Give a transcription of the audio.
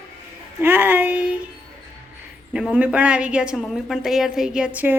હાય. ને મમ્મી પણ આવી ગયા છે, મમ્મી પણ તૈયાર થઈ ગયા છે.